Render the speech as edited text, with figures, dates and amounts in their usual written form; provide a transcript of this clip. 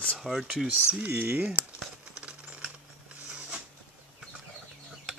It's hard to see.